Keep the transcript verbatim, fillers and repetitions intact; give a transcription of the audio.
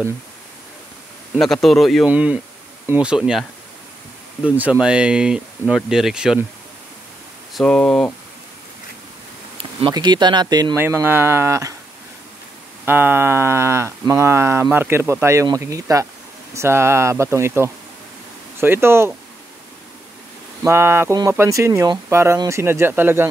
Nakaturo yung nguso niya dun sa may north direction. So makikita natin may mga uh, mga marker po tayong makikita sa batong ito. So ito, ma kung mapansin nyo, parang sinadya talagang.